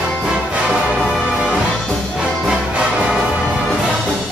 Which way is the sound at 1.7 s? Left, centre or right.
Centre.